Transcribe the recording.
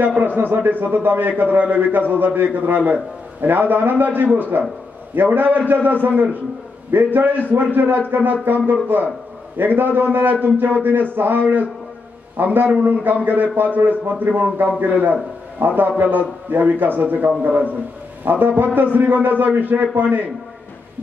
प्रश्नासाठी सतत आम्ही एकत्र राहिलो, विकासासाठी एकत्र राहिलोय. आणि आज आनंदाची गोष्ट आहे, एवढ्या वर्षाचा संघर्ष, 42 वर्ष राजकारणात काम करतोय, एकदा दोनदा नाही, तुमच्या वतीने 6 वेळेस आमदार म्हणून काम केले, 5 वेळेस मंत्री म्हणून काम केलेले आहे. आता आपल्याला या विकासाचं काम करायचं आहे. आता फक्त श्रीगोंद्याचा विषय पाणी.